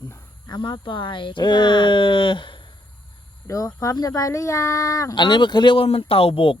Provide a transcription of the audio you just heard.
เอามาปล่อย เอ ที่บ้าน อ ดูพร้อมจะไปหรือยัง อันนี้มันเขาเรียกว่ามันเต่าบก